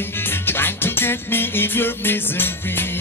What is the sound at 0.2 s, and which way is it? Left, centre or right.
Music, left.